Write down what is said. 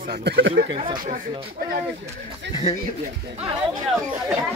No, Kwadwo Nkansah personal.